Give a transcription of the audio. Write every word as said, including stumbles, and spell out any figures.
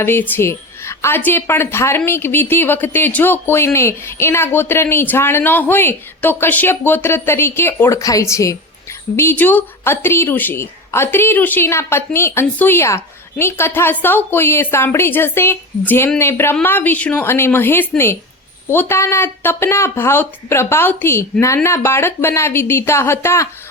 આવે છે. આજે પણ ધાર્મિક વિધિ વખતે જો કોઈને એના ગોત્રની જાણ ન હોય તો કશ્યપ ગોત્ર તરીકે ઓળખાય છે. બીજું, અત્રિ ઋષિ. અત્રિ ઋષિના પત્ની અનસુયાની કથા સૌ કોઈએ સાંભળી જ હશે, જેમને બ્રહ્મા, વિષ્ણુ અને મહેશને પોતાના તપના ભાવ પ્રભાવથી નાના બાળક બનાવી દીધા હતા.